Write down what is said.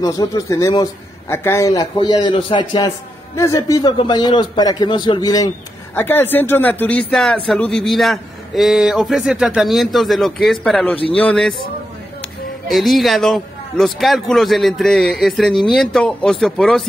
Nosotros tenemos acá en la Joya de los Sachas. Les repito, compañeros, para que no se olviden, acá el Centro Naturista Salud y Vida ofrece tratamientos de lo que es para los riñones, el hígado, los cálculos del estreñimiento, osteoporosis.